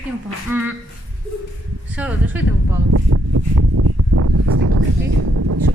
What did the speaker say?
Не упал. Шарлотта, что это упало? Такі коти.